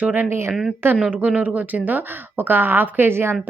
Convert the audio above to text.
చూడండి ఎంత నురుగు నురుగు వచ్చిందో. ఒక హాఫ్ కేజీ అంత.